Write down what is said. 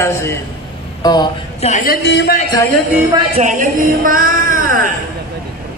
Oh, jaya nima, jaya nima, jaya nima.